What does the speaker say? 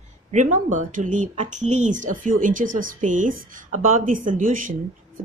Remember to leave at least a few inches of space above the solution for